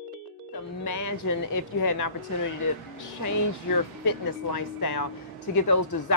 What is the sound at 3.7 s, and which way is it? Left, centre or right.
Speech, left.